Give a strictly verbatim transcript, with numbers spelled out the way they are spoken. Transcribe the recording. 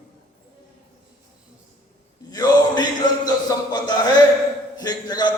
एवढी ग्रंथ संपदा आहे हे जगात.